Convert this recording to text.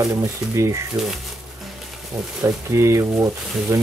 Мы себе еще вот такие вот.